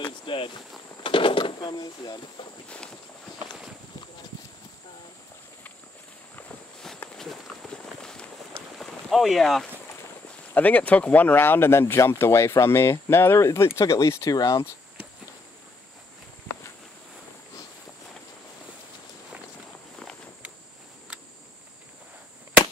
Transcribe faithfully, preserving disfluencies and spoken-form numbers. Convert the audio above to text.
It's dead. Confirm this dead. Um. Oh yeah. I think it took one round and then jumped away from me. No, there, it took at least two rounds.